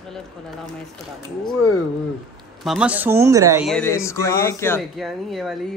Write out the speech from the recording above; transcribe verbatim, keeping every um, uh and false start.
गलत खोला, लाओ मैं इसको डालूंगी। मामा सूंघ रहा है ये इसको, ये क्या लेके आनी ये वाली।